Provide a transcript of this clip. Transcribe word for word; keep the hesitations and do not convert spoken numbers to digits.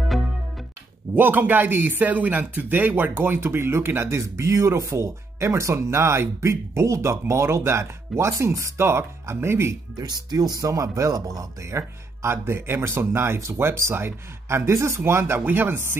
Welcome guys, this is Edwin, and today we're going to be looking at this beautiful Emerson Knife Big Bulldog model that was in stock, and maybe there's still some available out there at the Emerson Knives website. And this is one that we haven't seen.